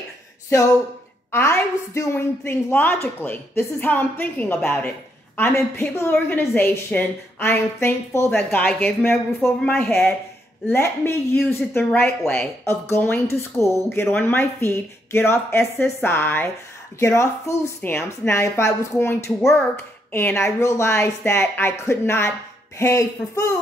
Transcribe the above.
So I was doing things logically. This is how I'm thinking about it. I'm in people organization. I am thankful that God gave me a roof over my head. Let me use it the right way of going to school, get on my feet, get off SSI, get off food stamps. Now, if I was going to work and I realized that I could not pay for food,